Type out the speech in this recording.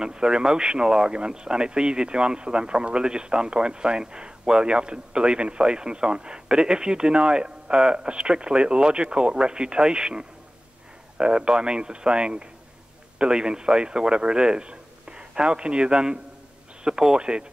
They're emotional arguments, and it's easy to answer them from a religious standpoint, saying, well, you have to believe in faith and so on. But if you deny a strictly logical refutation by means of saying, believe in faith or whatever it is, how can you then support it?